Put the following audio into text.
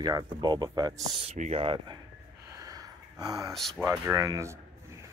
We got the Boba Fett's. We got Squadrons.